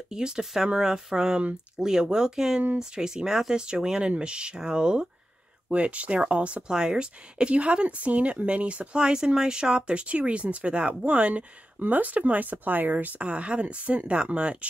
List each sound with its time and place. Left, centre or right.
0.1 s speech: centre